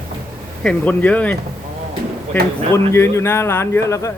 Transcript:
เห็นคนเยอะไง เห็นคนยืนอยู่หน้าร้านเยอะแล้วก็